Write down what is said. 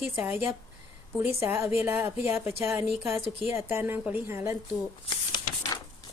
disāya purisā averā abyāpajjhā anīghā sukhī attānaṃ pariharantu.